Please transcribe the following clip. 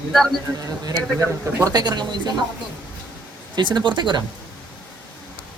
പുറത്തേക്ക് ഇറങ്ങാമോ ചേച്ചി? ചേച്ചി ഒന്ന് പുറത്തേക്ക് വരാം.